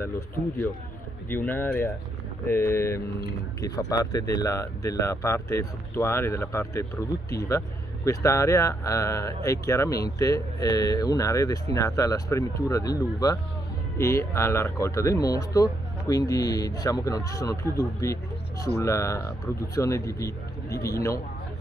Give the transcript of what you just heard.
Lo studio di un'area che fa parte della parte fruttuale, della parte produttiva. Quest'area è chiaramente un'area destinata alla spremitura dell'uva e alla raccolta del mosto, quindi diciamo che non ci sono più dubbi sulla produzione di vino.